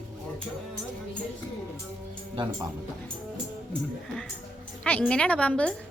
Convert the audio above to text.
ഇതാണ് പാമ്പ്. ആ, ഇങ്ങനെയാണോ പാമ്പ്?